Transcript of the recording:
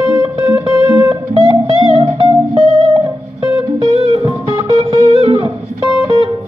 (no speech)